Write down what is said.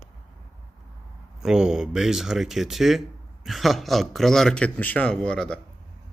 O base hareketi. Haha, kral hareketmiş ha bu arada.